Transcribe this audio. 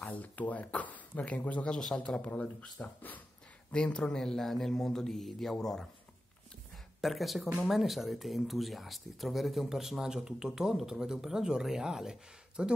Alto, ecco, perché in questo caso salto la parola giusta, dentro nel mondo di Aurora. Perché secondo me ne sarete entusiasti, troverete un personaggio a tutto tondo, troverete un personaggio reale, troverete.